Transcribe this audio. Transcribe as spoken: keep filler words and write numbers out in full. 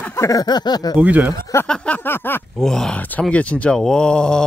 고기 줘요? 와, 참게 진짜. 와.